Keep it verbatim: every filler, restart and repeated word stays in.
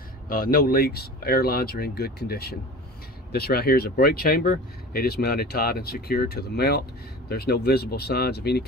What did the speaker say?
Uh, no leaks, airlines are in good condition. This right here is a brake chamber. It is mounted tight and secure to the mount. There's no visible signs of any